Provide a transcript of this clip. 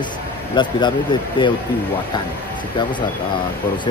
Las pirámides de Teotihuacán. Así que vamos a conocer.